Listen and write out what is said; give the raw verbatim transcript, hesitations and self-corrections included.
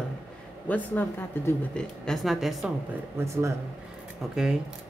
What's love got to do with it? That's not that song, but what's love? Okay.